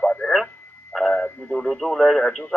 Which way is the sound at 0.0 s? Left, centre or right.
Left.